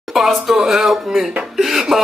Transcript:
Pastor, help me. My